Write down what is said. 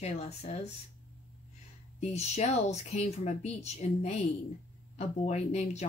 Shayla says. These shells came from a beach in Maine. A boy named